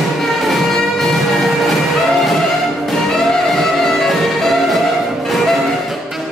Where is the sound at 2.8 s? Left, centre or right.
Centre.